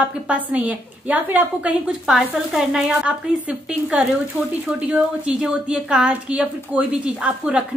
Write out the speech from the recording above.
आपके पास नहीं है, या फिर आपको कहीं कुछ पार्सल करना है या आप कहीं शिफ्टिंग कर रहे हो, छोटी छोटी जो चीजें होती है कांच की या फिर कोई भी चीज आपको रखना।